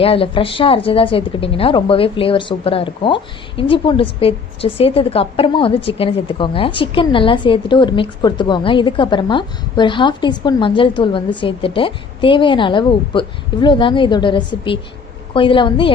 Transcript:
அதில் ஃப்ரெஷ்ஷாக அரைச்சதாக சேர்த்துக்கிட்டிங்கன்னா ரொம்பவே ஃப்ளேவர் சூப்பராக இருக்கும். இஞ்சி பூண்டு பேஸ்ட் சேர்த்ததுக்கு அப்புறமா வந்து சிக்கனை சேர்த்துக்கோங்க. சிக்கன் நல்லா சேர்த்துட்டு ஒரு மிக்ஸ் கொடுத்துக்கோங்க. இதுக்கப்புறமா ஒரு ஹாஃப் டீஸ்பூன் மஞ்சள் தூள் வந்து சேர்த்துட்டு தேவையான அளவு உப்பு. இவ்வளோ தாங்க இதோட ரெசிபி. இதில் வந்து